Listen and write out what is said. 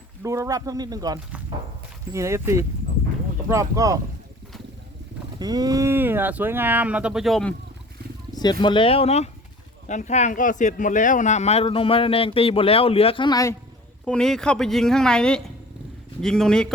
ดูรอบๆสักนิดหนึ่งก่อน นี่นะ FC รอบๆก็ นี่นะสวยงามนะท่านผู้ชม เสร็จหมดแล้วเนาะ ด้านข้างก็เสร็จหมดแล้วนะ ไม้ระนงไม้ระแนงตีหมดแล้ว เหลือข้างใน พวกนี้เข้าไปยิงข้างในนี้ ยิงตรงนี้